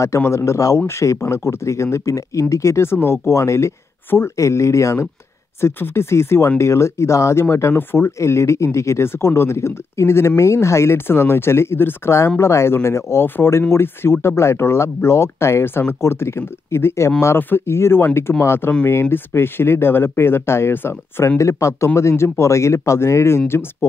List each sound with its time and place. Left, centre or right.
0.4 s speech: left
0.7 s speech: left
5.6 s speech: left
8.2 s speech: left
17.4 s speech: left
21.4 s speech: left